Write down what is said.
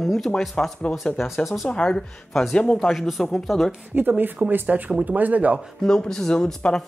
Muito mais fácil para você ter acesso ao seu hardware, fazer a montagem do seu computador e também fica uma estética muito mais legal, não precisando desparafusar.